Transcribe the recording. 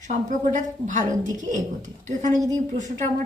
সম্পর্কটা ভালোর দিকে এগোতে। তো এখানে যদি প্রশ্নটা আমার